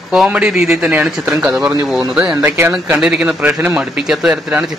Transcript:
Comedy രീതിയിൽ തന്നെയാണ് ചിത്രം കഥ പറഞ്ഞു പോകുന്നത്. എന്തൊക്കെയാണ് കണ്ടിരിക്കുന്ന പ്രേക്ഷകനെ മടുപ്പിക്കാത്ത തരത്തിലാണ്.